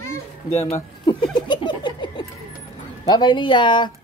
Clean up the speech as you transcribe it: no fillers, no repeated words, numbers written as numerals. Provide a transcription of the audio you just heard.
Hindi, ma. Bye-bye, Lia.